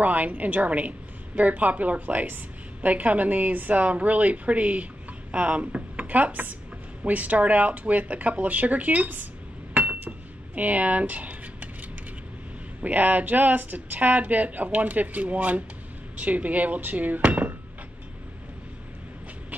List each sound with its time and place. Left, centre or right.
0.0 s a woman's voice: right
9.9 s cutlery: right
12.8 s a woman's voice: right